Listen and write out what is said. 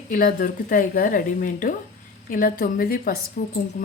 ఇలా దొరుకుతాయిగా రెడీమేడ్. ఇలా 9 పసుపు కుంకుమ.